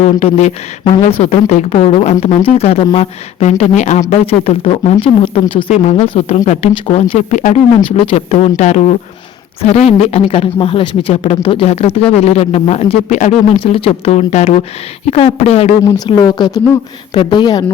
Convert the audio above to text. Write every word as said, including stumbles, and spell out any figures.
ఉంటుంది. మంగళసూత్రం తెగిపోవడం అంత మంచిది కాదమ్మా, వెంటనే ఆ అబ్బాయి చేతులతో మంచి ముహూర్తం చూసి మంగళసూత్రం కట్టించుకో అని చెప్పి అడవి మనుషులు చెప్తూ ఉంటారు. సరే అండి అని కనక మహాలక్ష్మి చెప్పడంతో జాగ్రత్తగా వెళ్ళి రండమ్మా అని చెప్పి అడవి మనుషులు చెప్తూ ఉంటారు. ఇక అప్పుడే అడవి మనుషుల్లో ఒకతను పెద్దయ్య.